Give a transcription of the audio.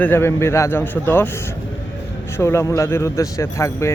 যাবে এমবি রাজহংস 10 শৌলা মুলাদির উদ্দেশ্যে থাকবে।